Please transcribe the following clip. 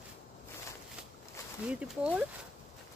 Beautiful.